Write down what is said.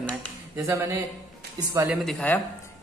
है। जैसा मैंने इस वाले में दिखाया।